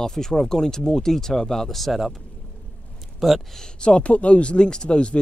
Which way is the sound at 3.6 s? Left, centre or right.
Centre.